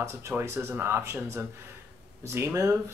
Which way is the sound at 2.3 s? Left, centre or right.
Right.